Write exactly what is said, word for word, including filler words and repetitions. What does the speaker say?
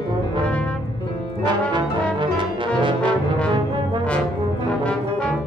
(no speech)